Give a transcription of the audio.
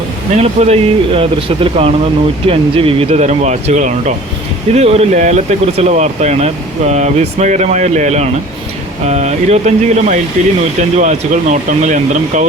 നിങ്ങളിപ്പോൾ ഈ ദൃശ്യത്തിൽ കാണുന്നത് 105 വിവിധ തരം വാച്ചുകളാണ് കേട്ടോ. ഇത് ഒരു ലേലത്തെക്കുറിച്ചുള്ള വാർത്തയാണ്. വിസ്മയകരമായ ലേലമാണ്. 25 കിലോ മയിൽപ്പീലി, 105 വാച്ചുകൾ, നോട്ടെണ്ണൽ യന്ത്രം,